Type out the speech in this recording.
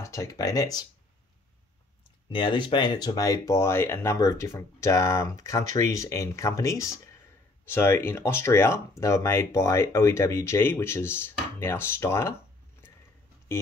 Take bayonets. Now, these bayonets were made by a number of different countries and companies. So in Austria, they were made by OEWG, which is now Steyr.